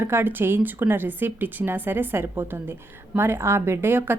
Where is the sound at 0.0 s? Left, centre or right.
Right.